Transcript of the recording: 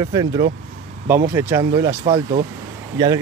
El centro vamos echando el asfalto y al